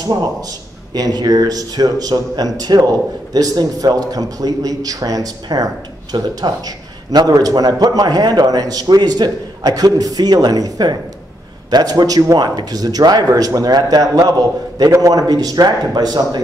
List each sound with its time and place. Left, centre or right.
0.0 s a man's voice: right
6.1 s a man's voice: right